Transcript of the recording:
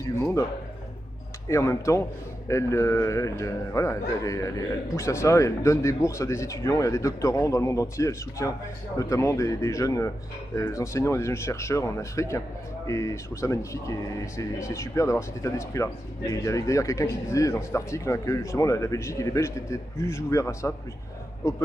Du monde. Et en même temps, voilà, elle pousse à ça, et elle donne des bourses à des étudiants et à des doctorants dans le monde entier. Elle soutient notamment des jeunes enseignants et des jeunes chercheurs en Afrique. Et je trouve ça magnifique et c'est super d'avoir cet état d'esprit-là. Et il y avait d'ailleurs quelqu'un qui disait dans cet article, hein, que justement la Belgique et les Belges étaient plus ouverts à ça, plus open.